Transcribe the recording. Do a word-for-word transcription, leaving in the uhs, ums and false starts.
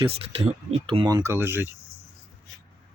Чистити, і туманка лежить.